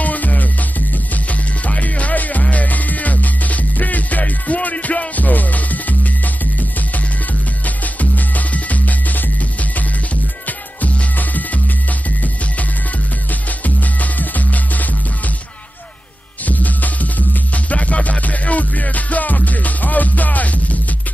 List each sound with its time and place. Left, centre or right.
0.0 s music: left
7.6 s music: left
10.8 s music: left
13.3 s music: left
16.4 s music: left